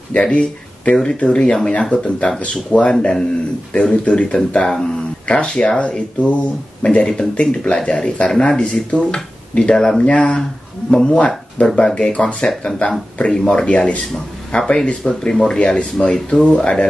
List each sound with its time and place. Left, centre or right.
0.1 s speech: left
13.7 s speech: left
14.0 s speech: centre
15.4 s speech: centre